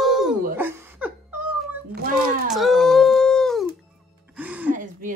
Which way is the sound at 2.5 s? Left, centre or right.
Centre.